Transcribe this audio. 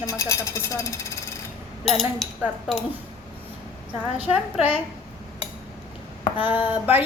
Naman katapusan. Wala nang tatong. Tsaka, syempre,